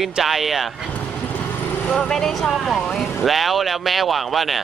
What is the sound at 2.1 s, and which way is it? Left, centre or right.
Speech, centre.